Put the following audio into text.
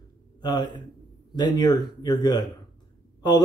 Then you're good.